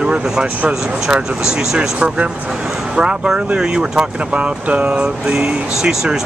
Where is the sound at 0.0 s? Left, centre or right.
Right.